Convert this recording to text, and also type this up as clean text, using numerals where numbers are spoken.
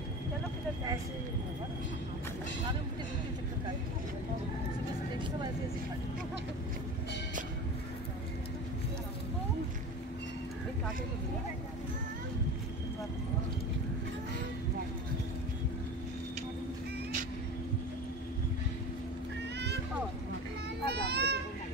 चलो किधर ऐसे सारे उल्टे सीधे चक्कर काटे, सुबह से देख सब ऐसे ऐसे काटे। भाई काटे तो।